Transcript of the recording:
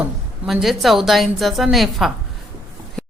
म्हणजे 14 इंचाचा नेफा.